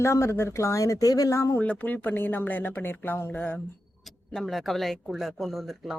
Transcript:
இல்லாமல் இருந்திருக்கலாம். என்னை தேவையில்லாமல் உள்ள புல் பண்ணி நம்மளை என்ன பண்ணியிருக்கலாம், அவங்கள நம்மளை கவலைக்குள்ளே கொண்டு வந்திருக்கலாம்.